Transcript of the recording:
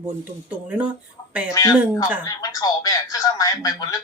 บนตรงๆเลยเนาะ81ค่ะ มันเข้าแม่คือข้างไม้ไปบนหรือ